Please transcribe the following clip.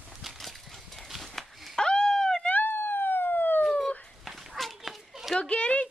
Oh no! Go get it,